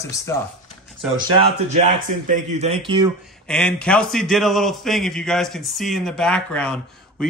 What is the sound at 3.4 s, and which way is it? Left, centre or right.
A man's voice, centre.